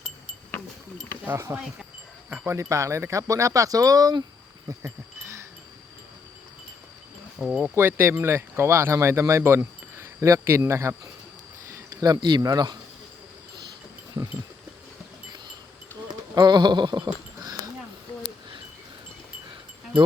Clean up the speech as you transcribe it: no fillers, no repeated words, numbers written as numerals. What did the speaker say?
อ่ะป้อนที่ปากเลยนะครับบนอาปากสูง โอ้กล้วยเต็มเลย ก็ว่าทำไมบน เลือกกินนะครับ เริ่มอิ่มแล้วเนาะ โอ้โห อย่างกล้วย